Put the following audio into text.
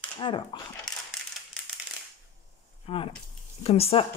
Alors, voilà. Comme ça,